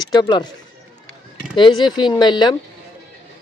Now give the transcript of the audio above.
Stapler. এই যে pin মারলাম।